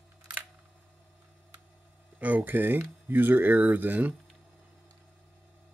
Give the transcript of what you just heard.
Okay, user error then.